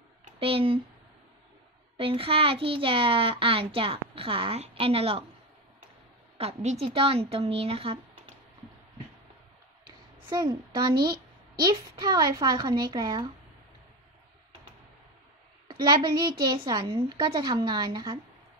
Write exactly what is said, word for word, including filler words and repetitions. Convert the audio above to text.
เป็น เป็นค่าที่จะอ่านจากขา analog กับดิจิตอลตรงนี้นะครับ ซึ่งตอนนี้ if ถ้า Wi-Fi connect แล้ว library JSON ก็จะทำงานนะครับ